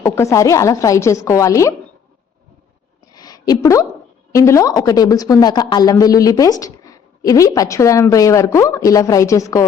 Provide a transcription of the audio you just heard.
ఒక్కసారి అలా ఫ్రై చేసుకోవాలి. ఇప్పుడు ఇందులో 1 టేబుల్ స్పూన్ దాకా అల్లం వెల్లుల్లి పేస్ట్, ఇది పచ్చిదనం పోయే వరకు ఇలా ఫ్రై చేసుకోవాలి.